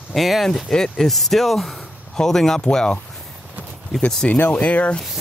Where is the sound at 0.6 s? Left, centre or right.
Centre.